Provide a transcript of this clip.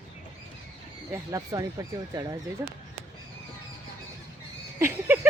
એ લપસણી પર કેવું ચડવા જોજો.